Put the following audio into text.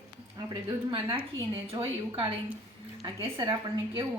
આપણે દૂધમાં નાખીને જોઈ ઉકાળીને આ કેસર આપણને કેવું.